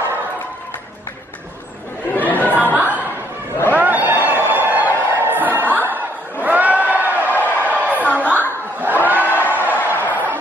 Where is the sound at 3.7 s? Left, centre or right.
Right.